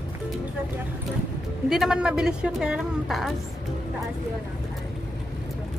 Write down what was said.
Hindi naman mabilis yun, kaya lang ang taas. Taas yun, ang taas.